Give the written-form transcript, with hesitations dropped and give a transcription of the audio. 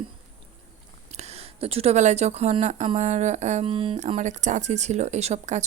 তো ছোটোবেলায় যখন আমার এক চাচি ছিল, এসব কাজ।